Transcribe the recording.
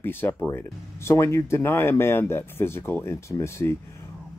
Be separated. So when you deny a man that physical intimacy,